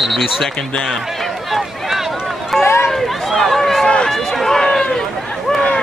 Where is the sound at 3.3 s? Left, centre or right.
Centre.